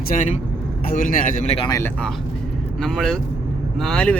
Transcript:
അച്ഛനും അതുപോലെ തന്നെ അജമനെ കാണാനില്ല. നമ്മൾ 4.